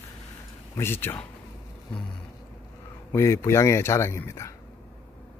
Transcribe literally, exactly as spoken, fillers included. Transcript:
멋있죠? 음, 우리 부양의 자랑입니다.